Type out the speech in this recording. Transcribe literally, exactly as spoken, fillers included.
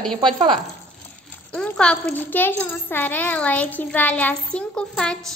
Pode falar. Um copo de queijo mussarela equivale a cinco fatias.